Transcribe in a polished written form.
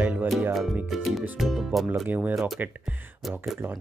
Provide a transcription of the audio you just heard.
वाली आर्मी की जीप, इसमें तो बम लगे हुए हैं, रॉकेट लॉन्च।